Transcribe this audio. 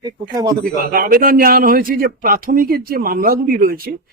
আবেদন জানানো হয়েছে যে প্রাথমিকের যে মামলাগুলি রয়েছে।